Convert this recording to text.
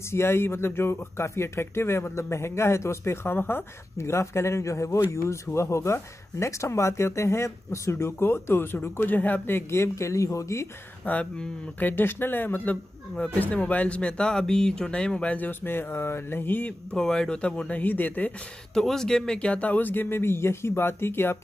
CI मतलब जो काफ़ी अट्रैक्टिव है, मतलब महंगा है, तो उस पर खामखा ग्राफ कलरिंग जो है वो यूज़ हुआ होगा। नेक्स्ट हम बात करते हैं सुडोकू। तो सुडोकू जो है आपने गेम खेली होगी, ट्रेडिशनल है, मतलब पिछले मोबाइल्स में था, अभी जो नए मोबाइल्स है उसमें नहीं प्रोवाइड होता, वो नहीं देते। तो उस गेम में क्या था, उस गेम में भी यही बात थी कि आप।